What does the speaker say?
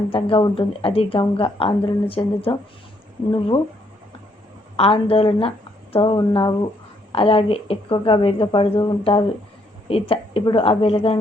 ఉంటుంది. అధికంగా ఆందోళన చెందుతూ నువ్వు ఆందోళనతో ఉన్నావు. అలాగే ఎక్కువగా బెంగపడుతూ ఉంటావు. ఇప్పుడు ఆ.